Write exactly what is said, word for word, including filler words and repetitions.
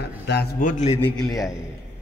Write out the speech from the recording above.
दासबोध लेने के लिए आए हैं।